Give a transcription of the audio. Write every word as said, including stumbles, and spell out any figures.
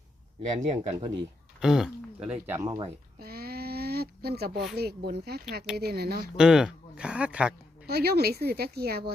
แลนเลี่ยงกันพอดี เออ ก็เลยจับมาไว้ ป๊าดเพิ่นก็บอกเลขบนคักๆเลยเด้น่ะเนาะ เออคักคัก พอยงได้ซื้อจักเทียบ่